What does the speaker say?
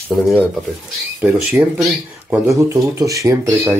Donde me iba del papel. Pero siempre, cuando es justo, justo, siempre cae.